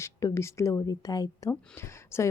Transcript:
ಅಷ್ಟು ಬಿಸಿಲು ಉರಿತಾ ಇತ್ತು. ಸೊ.